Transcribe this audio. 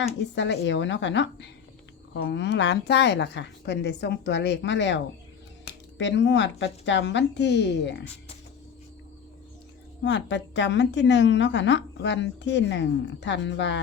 างอิสราเอลเนาะค่ะเนาะ ของหลานจ้ายล่ะค่ะ เพิ่นได้ส่งตัวเลขมาแล้ว เป็นงวดประจำวันที่ 1เนาะค่ะเนาะวันที่1ธันวา